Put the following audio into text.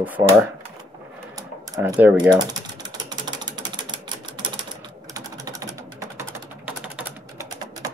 Far. All right, there we go.